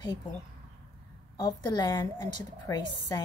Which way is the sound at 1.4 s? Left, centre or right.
Centre.